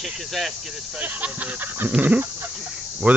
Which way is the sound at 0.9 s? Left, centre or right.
Right.